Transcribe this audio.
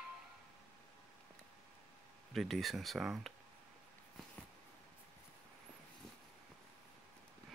Pretty decent sound.